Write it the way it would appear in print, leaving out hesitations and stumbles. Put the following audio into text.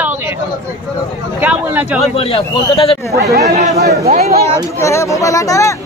क्या बोलना चाहोगे? बढ़िया, कोलकाता से। मोबाइल।